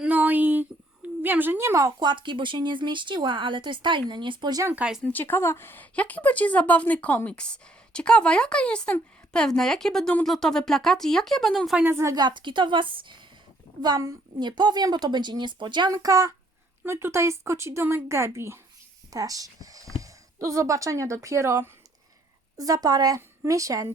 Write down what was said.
No i wiem, że nie ma okładki, bo się nie zmieściła, ale to jest tajne, niespodzianka. Jestem ciekawa, jaki będzie zabawny komiks. Ciekawa, jaka jestem pewna, jakie będą odlotowe plakaty, jakie będą fajne zagadki. To wam nie powiem, bo to będzie niespodzianka. No i tutaj jest koci domek Gabi też. Do zobaczenia dopiero za parę miesięcy.